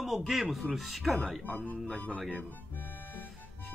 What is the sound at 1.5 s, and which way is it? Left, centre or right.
Speech, left.